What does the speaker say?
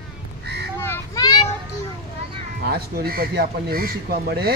આ સ્ટોરી પરથી આપણને એવું શીખવા મળે.